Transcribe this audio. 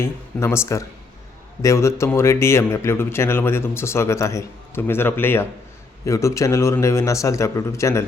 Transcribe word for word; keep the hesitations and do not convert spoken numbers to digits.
नमस्कार, Devdatt More D M आपल्या YouTube चॅनलमध्ये तुमचं स्वागत आहे. तुम्ही जर आपल्या या यूट्यूब चॅनलवर नवीन असाल तर आपलं यूट्यूब चॅनल.